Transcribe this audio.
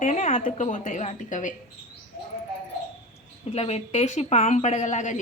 అతుక్కుపోతాయి వాటికవే. ఇట్లా పెట్టేసి పాము పడగలాగా.